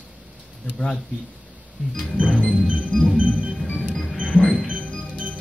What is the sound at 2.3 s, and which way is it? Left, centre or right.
Music, left.